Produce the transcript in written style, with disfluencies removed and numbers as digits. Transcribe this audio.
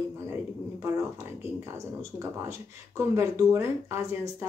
Magari imparerò a fare anche in casa, non sono capace. Con verdure, Asian style.